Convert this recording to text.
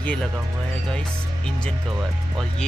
ये लगा हुआ है guys engine cover, और ये।